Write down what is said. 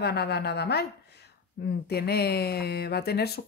nada, nada mal. Va a tener sus